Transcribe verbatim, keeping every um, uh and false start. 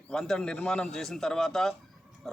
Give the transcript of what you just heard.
వంతెన నిర్మాణం చేసిన తర్వాత.